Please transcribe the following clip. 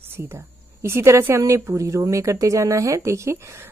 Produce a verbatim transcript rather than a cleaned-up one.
सीधा। इसी तरह से हमने पूरी रो में करते जाना है। देखिए।